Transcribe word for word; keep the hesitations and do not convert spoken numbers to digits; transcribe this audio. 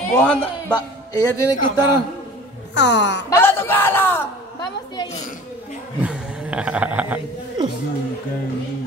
Vos anda, va, ella tiene que estar. Ah. ¡Vamos a tocarla! Vamos, tío.